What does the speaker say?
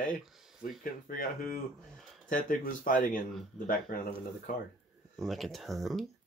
We couldn't figure out who Tepig was fighting in the background of another card. Like a tongue?